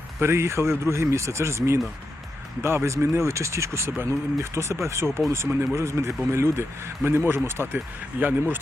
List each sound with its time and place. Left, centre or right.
0.2 s speech: right